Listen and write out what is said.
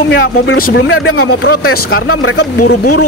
Mobil sebelumnya dia nggak mau protes karena mereka buru-buru.